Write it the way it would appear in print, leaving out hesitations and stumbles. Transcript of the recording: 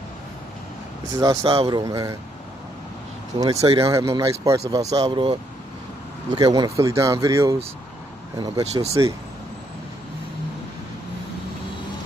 This is El Salvador, man. So when they tell you they don't have no nice parts of El Salvador, look at one of Philly Don videos, and I bet you'll see.